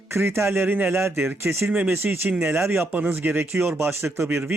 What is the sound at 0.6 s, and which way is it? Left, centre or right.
Speech, right.